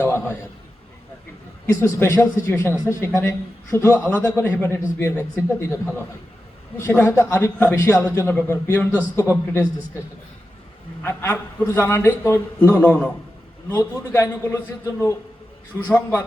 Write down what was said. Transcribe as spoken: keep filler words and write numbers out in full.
দেওয়া হয় আর কি। কিছু স্পেশাল সিচুয়েশন আছে, সেখানে শুধু আলাদা করে হেপাটাইটিস বি এর ভ্যাকসিনটা দিলে ভালো হয়। সেটা হয়তো আরেকটু বেশি আলোচনার ব্যাপার, beyond the scope of today's discussion. আর আর কোনো জানা নেই তো? No no no. নতুন গাইনোকোলজির জন্য সুসংবাদ।